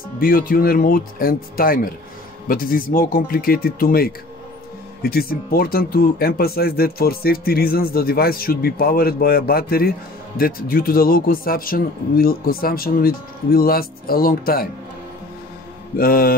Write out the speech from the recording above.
biotuner mode and timer, but it is more complicated to make. It is important to emphasize that for safety reasons the device should be powered by a battery that, due to the low consumption, will last a long time.